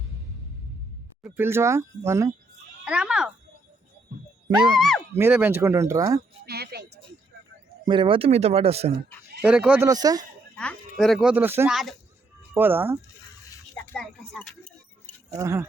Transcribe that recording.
పిలిచవా వాడిని? రామా. మీరే పెంచుకుంటుంటారా? మేమే పెంచుకుంటాం. మీరు పోతే మీతో పాటు వస్తాను. వేరే కోతులు వస్తే? ఆ? వేరే కోతులు వస్తే? రాదు. పోదా? ఆహా.